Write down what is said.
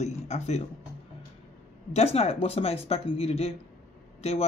I feel. That's not what somebody's expecting you to do. They